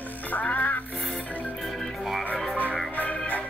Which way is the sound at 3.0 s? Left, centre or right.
Left.